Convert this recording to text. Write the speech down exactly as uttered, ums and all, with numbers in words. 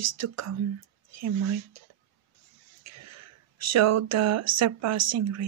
To come he might show the surpassing.